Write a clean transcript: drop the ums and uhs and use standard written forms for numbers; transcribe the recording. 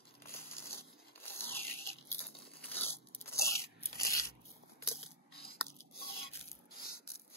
(no speech)